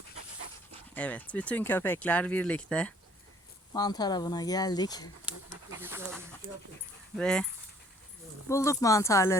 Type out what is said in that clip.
Evet, bütün köpekler birlikte mantar avına geldik. Ve bulduk mantarları.